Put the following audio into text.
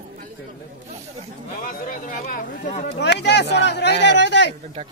ରହିଦେ, Swaraj, ରହିଦେ, ରହିଦେ।